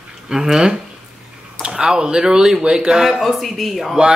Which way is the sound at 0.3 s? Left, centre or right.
Centre.